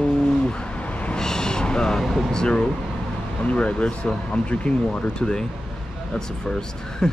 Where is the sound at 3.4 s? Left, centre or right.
Left.